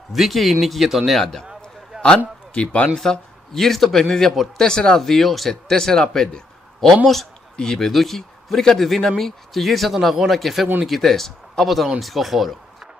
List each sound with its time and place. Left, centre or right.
0.1 s a man's voice: centre
2.0 s a man's voice: left
3.0 s a man's voice: centre
7.9 s a man's voice: centre